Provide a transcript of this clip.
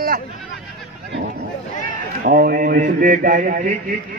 और ये डायरेक्ट।